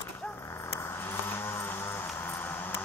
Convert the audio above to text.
Jump.